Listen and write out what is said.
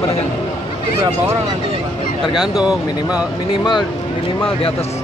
Itu berapa orang nantinya, Pak? Tergantung, minimal di atas.